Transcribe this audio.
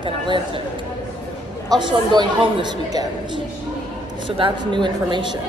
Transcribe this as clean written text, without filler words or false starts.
Atlantic. Also, I'm going home this weekend, so that's new information.